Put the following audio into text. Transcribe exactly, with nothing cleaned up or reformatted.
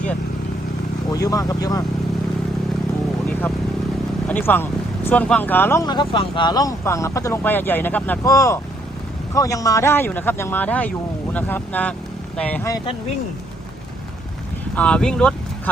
ยด โอ้เยอะมากครับเยอะมาก โอ้นี่ครับ อันนี้ฝั่งส่วนฝั่งขาล่องนะครับ ฝั่งขาล่องฝั่งพัทลุงไปหาดใหญ่นะครับนะก็ เขายังมาได้อยู่นะครับ ยังมาได้อยู่นะครับนะ แต่ให้ท่านวิ่ง อ่าวิ่งรถ